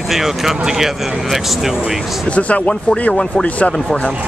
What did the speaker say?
Everything will come together in the next 2 weeks. Is this at 140 or 147 for him?